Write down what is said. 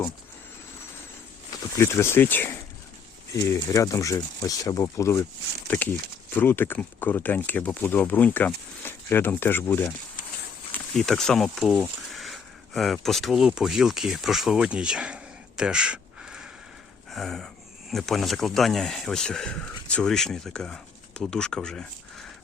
Тобто плід висить і рядом же ось або плодовий такий прутик коротенький, або плодова брунька рядом теж буде. І так само по стволу, по гілки прошлогодній теж непогане закладання. І ось цьогорічна така плодушка вже.